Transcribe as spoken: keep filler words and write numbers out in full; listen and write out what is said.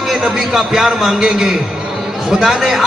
नबी का प्यार मांगेंगे। खुदा ने।